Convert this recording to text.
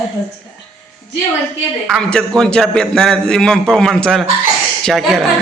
जेवण केलंय. आमच्यात कोण चहा पित नाही ना, मग पाहू माणसाला चहा केला.